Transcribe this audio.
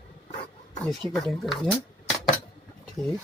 इसकी कटिंग कर दी है, ठीक।